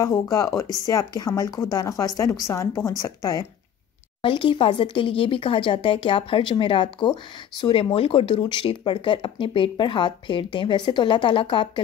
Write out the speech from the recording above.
होगा और इससे आपके हमल को खुदा न ख़्वास्ता नुकसान पहुंच सकता है। हमल की हिफाजत के लिए ये भी कहा जाता है कि आप हर जुमेरात को सूरह मुल्क और दुरूद शरीफ पढ़कर अपने पेट पर हाथ फेर दें। वैसे तो अल्लाह ताला का आपके।